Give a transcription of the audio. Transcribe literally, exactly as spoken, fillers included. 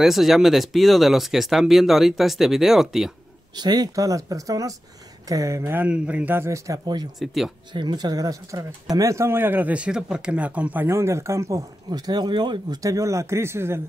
Eso ya me despido de los que están viendo ahorita este video, tío. Sí, todas las personas que me han brindado este apoyo. Sí, tío. Sí, muchas gracias otra vez. También estoy muy agradecido porque me acompañó en el campo. Usted vio, usted vio la crisis del,